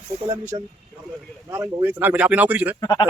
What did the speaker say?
Photo lamination Narayan भाऊ यांचं नाव, म्हणजे आपले नाव करीत.